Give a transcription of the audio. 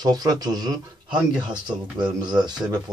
Sofra tuzu hangi hastalıklarımıza sebep